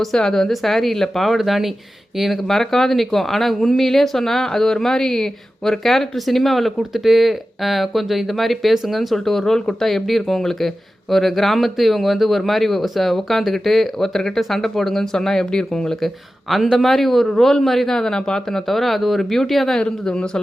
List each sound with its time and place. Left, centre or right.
0.2 s a man's voice: centre
1.4 s speech: centre
2.5 s a man's voice: centre
16.0 s a man's voice: centre
19.8 s speech: left